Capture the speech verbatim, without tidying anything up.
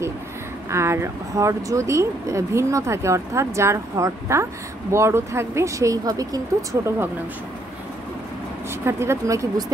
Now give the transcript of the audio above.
আর হর যদি ভিন্ন থাকে, অর্থাৎ যার হরটা বড় থাকবে সেই হবে কিন্তু ছোট ভগ্নাংশ। শিক্ষার্থীরা, তোমরা কি বুঝতে